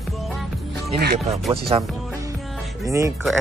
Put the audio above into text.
Ini Gap buat si Samsu. Ini ke.